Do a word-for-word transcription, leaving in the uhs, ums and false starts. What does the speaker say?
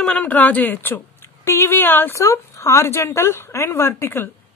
మనం draw చేయొచ్చు. T V also horizontal and vertical.